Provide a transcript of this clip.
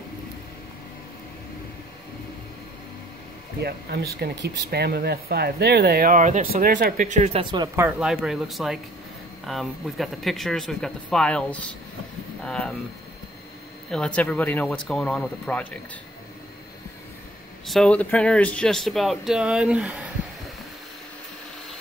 Yep, I'm just going to keep spamming F5. There they are. So there's our pictures. That's what a part library looks like. We've got the pictures, we've got the files. It lets everybody know what's going on with the project. So the printer is just about done.